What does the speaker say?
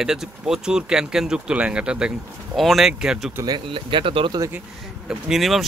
এটা হচ্ছে প্রচুর ক্যানক্যান যুক্ত লেহেঙ্গাটা, দেখেন অনেক ঘেরযুক্ত। ঘেরটা ধরো তো দেখি, মিনিমাম।